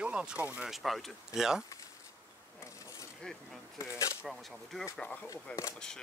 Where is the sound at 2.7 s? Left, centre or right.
Left.